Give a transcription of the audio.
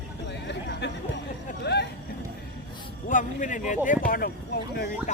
กูว่ามึงไม่ได้เหนื่อยเตะบอลหรอกกูว่ามึงเหนื่อยวิ่งตาม